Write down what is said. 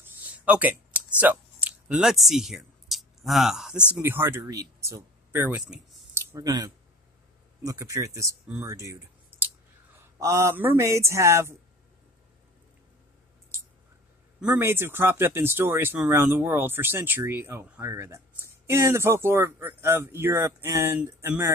Okay, so let's see here. This is going to be hard to read, so bear with me. We're going to look up here at this merdude. Mermaids have cropped up in stories from around the world for centuries. Oh, I already read that. In the folklore of Europe and America.